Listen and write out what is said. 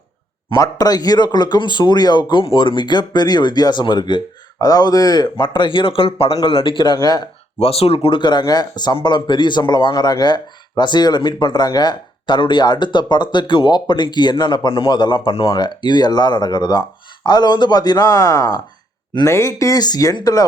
மற்ற ஹீரோக்களுக்கும் சூர்யாவுக்கும் ஒரு மிகப்பெரிய வித்தியாசம் இருக்குது. அதாவது மற்ற ஹீரோக்கள் படங்கள் நடிக்கிறாங்க, வசூல் கொடுக்குறாங்க, சம்பளம் பெரிய சம்பளம் வாங்குறாங்க, ரசிகர்களை மீட் பண்ணுறாங்க, தன்னுடைய அடுத்த படத்துக்கு ஓப்பனிங்க்கு என்னென்ன பண்ணுமோ அதெல்லாம் பண்ணுவாங்க. இது எல்லாம் நடக்கிறது தான். அதில் வந்து பார்த்தீங்கன்னா 90s எண்டில்.